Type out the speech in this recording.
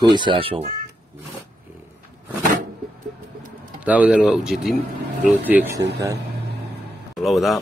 91 waa. Daawadayaal, waa ujeedin rootiga kashidan tahay la wadaa.